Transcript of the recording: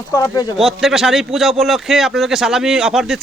করা পেয়ে যাবেন। প্রত্যেকটা শাড়ি পূজা উপলক্ষে আপনাদেরকে সালামি অফার দিচ্ছে।